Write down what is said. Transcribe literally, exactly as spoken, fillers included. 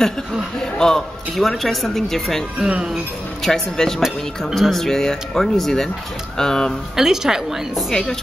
Well, if you want to try something different, mm. try some Vegemite when you come to mm. Australia or New Zealand. Um, At least try it once. Yeah, you gotta